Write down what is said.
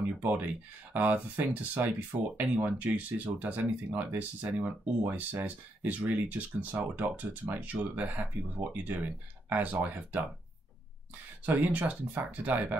Your body. The thing to say before anyone juices or does anything like this, as anyone always says, is really just consult a doctor to make sure that they're happy with what you're doing, as I have done. So the interesting fact today about